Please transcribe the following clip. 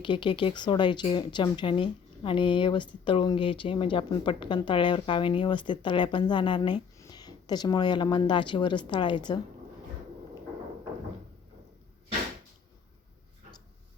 एक एक एक सोडायचे चमच्याने आणि व्यवस्थित तळून घ्यायचे. म्हणजे आपण पटकन तळल्यावर काव्याने व्यवस्थित तळल्या पण जाणार नाही, त्याच्यामुळे याला मंद आचेवरच तळायचं.